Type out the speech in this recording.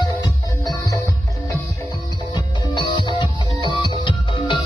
(no speech)